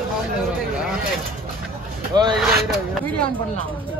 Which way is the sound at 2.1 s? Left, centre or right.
Centre.